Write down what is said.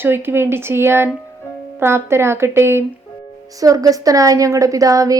ഈശോയ്ക്ക് വേണ്ടി ചെയ്യാൻ പ്രാപ്തരാക്കട്ടെ. സ്വർഗസ്ഥനായ ഞങ്ങളുടെ പിതാവേ,